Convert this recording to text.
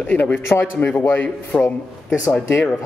We've tried to move away from this idea of